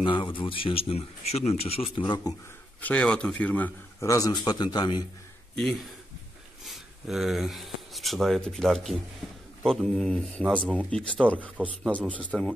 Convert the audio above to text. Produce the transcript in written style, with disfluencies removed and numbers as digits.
W 2007 czy 2006 roku przejęła tę firmę razem z patentami i sprzedaje te pilarki pod nazwą X-Torq, pod nazwą systemu